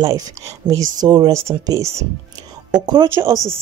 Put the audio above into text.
Life. May his soul rest in peace. Okorocha also.